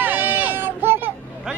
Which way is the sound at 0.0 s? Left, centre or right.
Right.